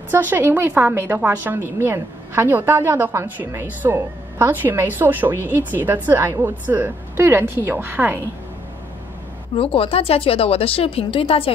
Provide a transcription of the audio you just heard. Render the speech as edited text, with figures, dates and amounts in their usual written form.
这是因为发霉的花生里面含有大量的黄曲霉素，黄曲霉素属于一级的致癌物质，对人体有害。如果大家觉得我的视频对大家